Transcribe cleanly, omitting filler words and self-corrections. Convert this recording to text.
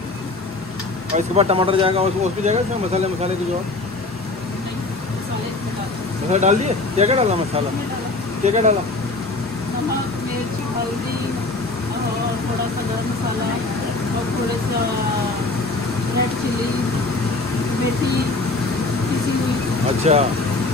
और इसके बाद टमाटर जाएगा, और उस पर जाएगा इसमें मसाले मसाले कुछ और? नहीं, मसाले इसमें डाला। मसाला डाल दिए? क्या क्या डाला मसाला? क्या क्या डाला? नमक, मिर्च, हल्दी और थोड़ा सा गरम मसाला और थोड़े सा रेड चिली, मेथी पिसी हुई। अच्छा।